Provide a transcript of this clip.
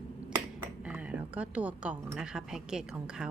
แล้วก็ตัวกล่องนะคะแพ็กเกจของเขา